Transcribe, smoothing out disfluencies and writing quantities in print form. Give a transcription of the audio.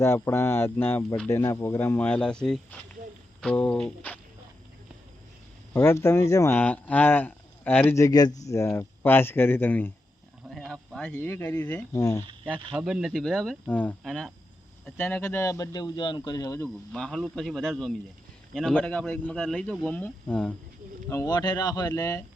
આપણા આજના બર્થડેના પ્રોગ્રામમાં આવેલા છીએ. તો હવે તમે જેમ આ આરી જગ્યા પાસ કરી તમે? હવે આ પાસ એવી કરી છે કે આ ખબર નથી, બરાબર? અને અચાનક જ આ બર્થડે ઉજવવાનું કર્યું છે. હજુ માહોલ પછી વધારે જમી જાય, એના માટે કે આપણે એક મકાન લઈ જાઓ ગોમમાં અને ઓઠે રાખો એટલે.